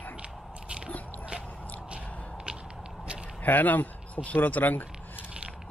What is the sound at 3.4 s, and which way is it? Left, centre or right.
A man's voice, left.